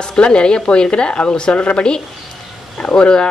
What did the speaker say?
கிளாஸ்க்கெலாம் நிறைய போயிருக்கிறேன். அவங்க சொல்கிறபடி ஒரு.